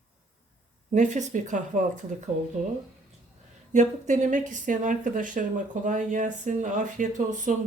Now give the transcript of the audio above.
Nefis bir kahvaltılık oldu. Yapıp denemek isteyen arkadaşlarıma kolay gelsin, afiyet olsun.